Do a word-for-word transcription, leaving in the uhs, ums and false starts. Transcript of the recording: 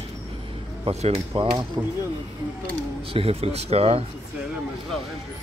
Bater um papo, se refrescar.